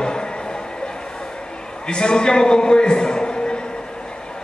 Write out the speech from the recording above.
Vi salutiamo con questa.